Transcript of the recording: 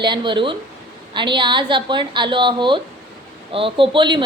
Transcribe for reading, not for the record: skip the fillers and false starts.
कल्याणवरून आणि आज आपण आलो आहोत खोपोलीमध्ये.